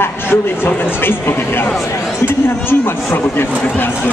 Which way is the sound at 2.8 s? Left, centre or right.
Left.